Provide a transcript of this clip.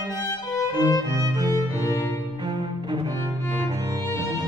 (no speech)